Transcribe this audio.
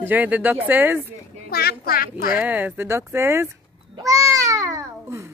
Joy, the duck says? Quack, quack, quack. Yes, the duck says? Wow!